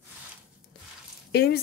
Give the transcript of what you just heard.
Elimiz.